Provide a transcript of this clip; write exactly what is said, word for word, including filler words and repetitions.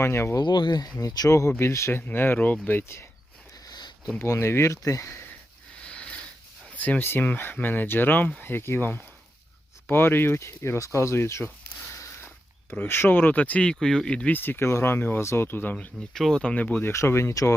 Вологи нічого більше не робить. Тому не вірте цим всім менеджерам, які вам впарюють і розказують, що пройшов ротаційкою і двісті кілограмів азоту, там нічого там не буде. Якщо ви нічого